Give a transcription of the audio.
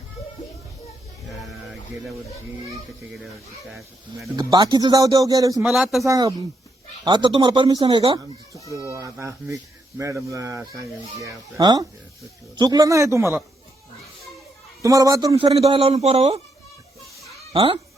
गेल्या वर्षी, त्याच्या गेल्या वर्षी काय असं मॅडम. बाकीचं जाऊ द्या, गेल्या वर्षी. मला आता सांगा, आता तुम्हाला परमिशन आहे का? आमचं चुकलो बाबा, आता आम्ही मॅडमला सांगेन की आपलं हा? स्वच्छ. चुकलं नाही तुम्हाला. तुम्हाला बाथरूम सरनी धुवायला लावून पोरावं हा.